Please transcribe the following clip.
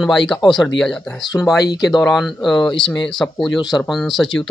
सुनवाई का अवसर दिया जाता है। सुनवाई के दौरान इसमें सबको जो सरपंच, सचिव।